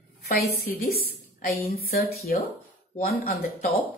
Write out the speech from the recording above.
5 CDs I insert here, one on the top.